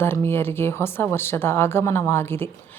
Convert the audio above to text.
ಧರ್ಮೀಯರಿಗೆ ಹೊಸ ವರ್ಷದ ಆಗಮನವಾಗಿದೆ.